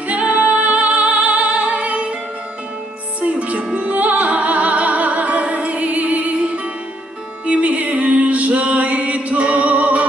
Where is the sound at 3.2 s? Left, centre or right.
Right.